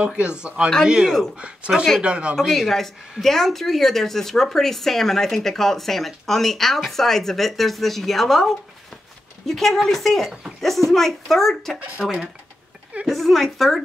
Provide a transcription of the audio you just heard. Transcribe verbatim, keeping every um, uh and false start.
Focus on, on you. you. okay, So I should have done it on me. okay, You guys, down through here, there's this real pretty salmon. I think they call it salmon. On the outsides of it, there's this yellow. You can't hardly see it. This is my third, oh, wait a minute. This is my third.